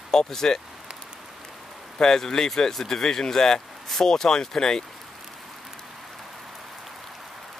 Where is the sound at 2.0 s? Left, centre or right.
Left.